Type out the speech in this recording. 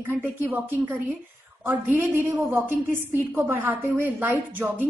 घंटे की वॉकिंग करिए और धीरे धीरे वो वॉकिंग की स्पीड को बढ़ाते हुए लाइट जॉगिंग।